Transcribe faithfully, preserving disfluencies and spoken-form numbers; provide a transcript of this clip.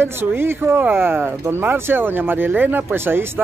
Su hijo, a don Marcia, a doña María Elena, pues ahí está.